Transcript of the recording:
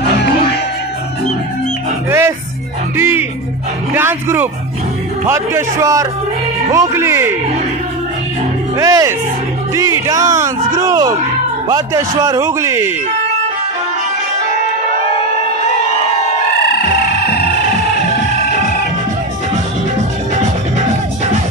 SD dance group Bhadreswar Hooghly. SD dance group Bhadreswar Hooghly.